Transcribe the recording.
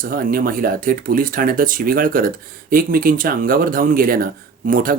अन्य महिला थेट पोलीस ठाण्यातच शिवीगाळ करत एकमेकींच्या अंगावर धावून गेल्यानं मोठा.